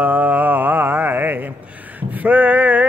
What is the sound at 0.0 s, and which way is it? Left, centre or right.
Mantra, right.